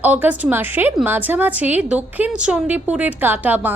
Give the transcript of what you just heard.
August মাসের মাঝামাঝি দক্ষিণ চণ্ডীপুরের কাটা।